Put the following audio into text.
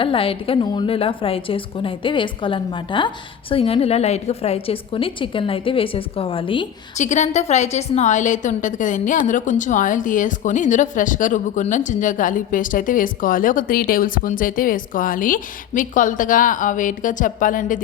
లైట్గా నూనెలో ఇలా ఫ్రై చేసుకుని అయితే వేసుకోవాలన్నమాట. సో ఇంకా ఇలా లైట్గా ఫ్రై చేసుకుని చికెన్ అయితే వేసేసుకోవాలి. చికెన్ అంతా ఫ్రై చేసిన ఆయిల్ అయితే ఉంటుంది కదండి, అందులో కొంచెం ఆయిల్ తీసేసుకొని ఇందులో ఫ్రెష్గా రుబ్బుకున్న ginger garlic paste అయితే వేసుకోవాలి. ఒక 3 టేబుల్ స్పూన్స్ అయితే వేసుకోవాలి. మీకు కొలతగా వెయిట్గా చెప్పాలంటే.